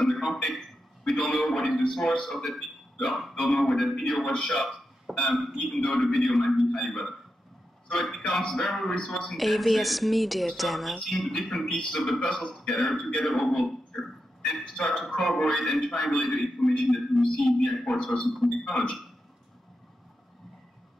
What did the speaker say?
Under conflict. We don't know what is the source of that video, we don't know where that video was shot, even though the video might be highly relevant. So it becomes very resource intensive. AVS Media Demo. Piecing the different pieces of the puzzles together to get an overall picture, and to start to corroborate and triangulate the information that we receive via crowdsourcing technology.